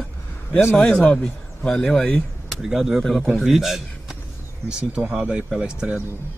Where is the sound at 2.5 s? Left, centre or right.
Centre.